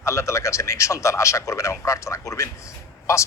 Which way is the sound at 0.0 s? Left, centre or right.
Left.